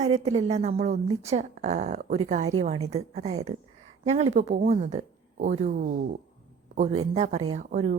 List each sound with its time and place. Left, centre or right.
0.0 s a woman's voice: right